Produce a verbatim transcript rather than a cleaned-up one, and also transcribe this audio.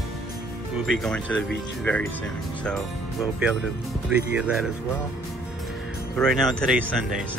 We'll be going to the beach very soon, so we'll be able to video that as well. But right now, today's Sunday, so.